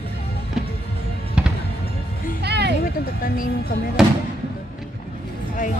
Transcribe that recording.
Gamit ang tatani imong kamera. Ay.